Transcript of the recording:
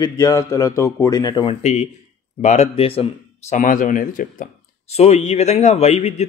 వైవిధ్యతలతో కూడినటువంటి భారతదేశం సమాజం అనేది చెప్తాం. సో ఈ విధంగా వైవిధ్యత.